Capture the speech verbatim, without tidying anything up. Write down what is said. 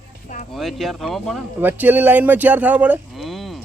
હવે ચાર થવા પડે ને. વચ્ચેલી લાઈનમાં ચાર થવા પડે. હમ.